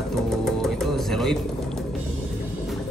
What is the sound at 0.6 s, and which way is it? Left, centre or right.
Music, centre.